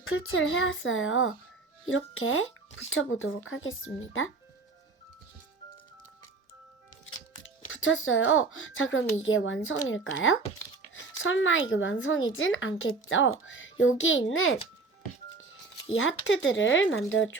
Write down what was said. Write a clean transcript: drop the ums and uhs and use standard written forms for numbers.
풀칠을 해왔어요. 이렇게 붙여보도록 하겠습니다. 붙였어요. 자, 그럼 이게 완성일까요? 설마 이게 완성이진 않겠죠? 여기에 있는 이 하트들을 만들어.